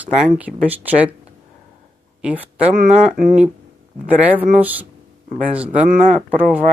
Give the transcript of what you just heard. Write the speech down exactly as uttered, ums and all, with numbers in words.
Станки без чет и в тъмна ни древност бездънна.